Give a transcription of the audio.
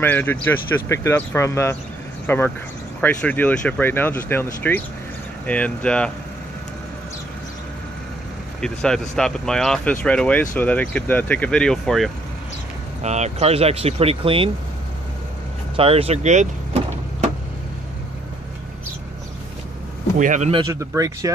Manager just picked it up from our Chrysler dealership right now, just down the street, and he decided to stop at my office right away so that I could take a video for you. Car's actually pretty clean. Tires are good. We haven't measured the brakes yet.